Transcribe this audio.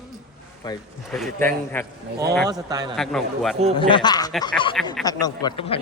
ไปสิแต่งหัก อ๋อสไตล์น่ะ หักน้องกวด คู่ หักน้องกวดกับหัก